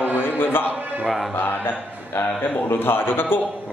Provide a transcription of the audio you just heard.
Với nguyện vọng và đặt cái bộ đồ thờ cho các cụ.